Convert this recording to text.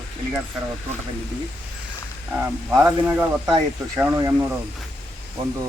Eligar sir ಅವರ ತೋಟದಲ್ಲಿದ್ದೀವಿ. ಭಾಳ ದಿನಗಳ ಒತ್ತಾಯ ಇತ್ತು ಶರಣು ಯಮನೂರವ್ರದ್ದು ಒಂದು.